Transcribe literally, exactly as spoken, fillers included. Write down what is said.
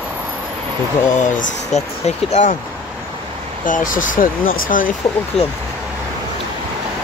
Because they have to take it down. That's just Notts County Football Club.